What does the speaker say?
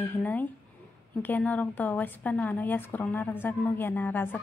Hinui hinkhe norok do waisa phano ano yasku rok narwkjak nukya na rajak.